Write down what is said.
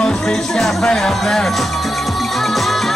Beach Cafe up next.